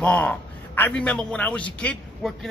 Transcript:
Bomb. I remember when I was a kid working